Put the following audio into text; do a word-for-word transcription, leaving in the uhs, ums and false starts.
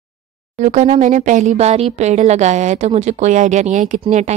आलू का ना मैंने पहली बार ही पेड़ लगाया है, तो मुझे कोई आइडिया नहीं है कितने टाइम।